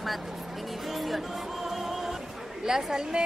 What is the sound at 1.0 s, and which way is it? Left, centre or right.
Speech, centre.